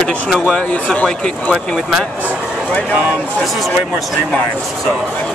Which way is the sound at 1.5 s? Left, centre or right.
Centre.